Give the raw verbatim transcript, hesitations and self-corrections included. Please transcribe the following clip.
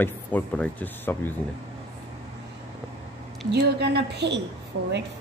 My fork, but I just stopped using it. You're gonna pay for it.